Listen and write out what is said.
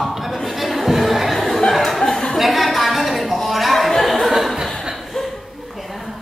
ให้เป็นครูให้เป็นครู และหน้าตาน่าจะเป็นผอได้ เดี๋ยวนะคะ